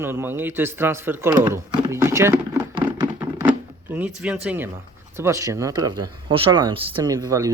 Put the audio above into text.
Normalnie i to jest transfer koloru. Widzicie? Tu nic więcej nie ma. Zobaczcie, no naprawdę. Oszalałem, system mnie wywalił.